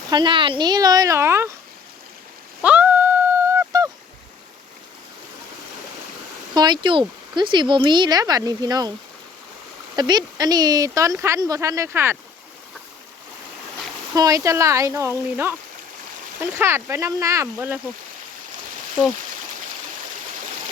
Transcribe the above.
ขนาดนี้เลยเหรอ ป๊าดโต หอยจูบคือสิบ่มีแล้วบัดนี้พี่น้อง ตะบิดอันนี้ตอนคันบ่ทันได้ขาด หอยจะหลายหนองนี่เนาะ มันขาดไปนำน้ำเบิดเลย โอ้ โอ้